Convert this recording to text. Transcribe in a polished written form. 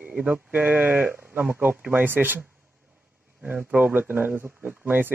ഇതൊക്കെ നമുക്ക് ഒപ്റ്റിമൈസേഷൻ പ്രോബ്ലത്തിന്.